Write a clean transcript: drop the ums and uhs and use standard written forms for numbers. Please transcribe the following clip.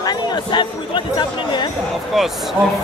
Aligning yourself with what is happening here? Of course.